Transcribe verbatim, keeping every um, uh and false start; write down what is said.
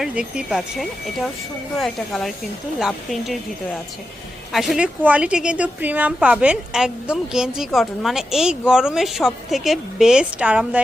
দেখতেই পাচ্ছেন, এটাও সুন্দর একটা কালার কিন্তু লাভ প্রিন্টের ভিতরে আছে। আসলে কোয়ালিটি কিন্তু প্রিমিয়াম পাবেন, একদম গেঞ্জি কটন, মানে এই গরমের সব থেকে বেস্ট আরামদায়ক।